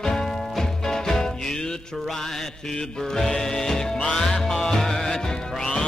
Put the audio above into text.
You try to break my heart.